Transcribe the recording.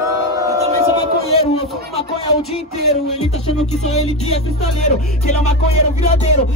Eu também sou maconheiro, eu fumo maconha o dia inteiro. Ele tá achando que só ele que é freestyleiro, que ele é um maconheiro viradeiro.